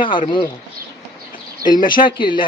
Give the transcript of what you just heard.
ارموها. المشاكل اللي.